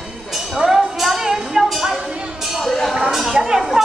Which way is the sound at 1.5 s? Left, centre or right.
Centre.